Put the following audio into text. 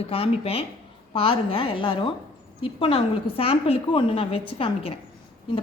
காமிப்பேன், பாருங்கள் எல்லோரும். இப்போ நான் உங்களுக்கு சாம்பிளுக்கு ஒன்று நான் வச்சு காமிக்கிறேன். இந்த.